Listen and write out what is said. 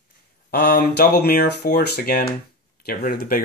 Double Mirror Force, again, get rid of the bigger.